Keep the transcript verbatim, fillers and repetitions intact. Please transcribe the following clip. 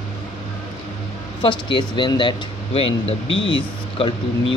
First case, when that when the B is equal to mu.